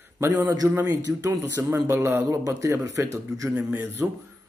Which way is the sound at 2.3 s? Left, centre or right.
Right.